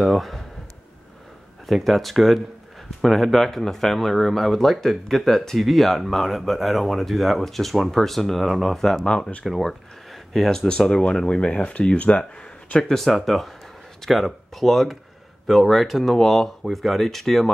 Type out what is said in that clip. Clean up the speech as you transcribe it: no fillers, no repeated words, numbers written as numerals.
So I think that's good. I'm gonna head back in the family room. I would like to get that TV out and mount it, but I don't want to do that with just one person, and I don't know if that mount is gonna work. He has this other one and we may have to use that. Check this out though. It's got a plug built right in the wall. We've got HDMI.